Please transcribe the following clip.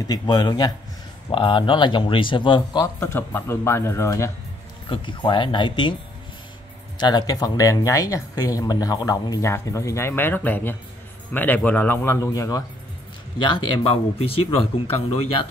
Tuyệt vời luôn nha. Và nó là dòng receiver có tích hợp mạch Dolby NR nha, cực kỳ khỏe, nảy tiếng. Đây là cái phần đèn nháy nha, khi mình hoạt động nhạc thì nó sẽ nháy, máy rất đẹp nha, máy đẹp gọi là long lanh luôn nha các bác. Giá thì em bao gồm phí ship rồi, cũng cân đối giá.